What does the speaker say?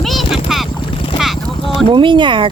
มีหักขาด ขาดหัวโกน บ่มีหญ้า